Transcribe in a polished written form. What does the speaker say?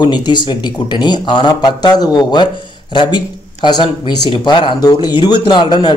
நிதிஷ் ரெட்டி கூட்டணி. ஆனால் 10வது ஓவர் ரபீத் ஹசன் வீசியிருப்பார். அந்த ஓவரில் 24 ரன்.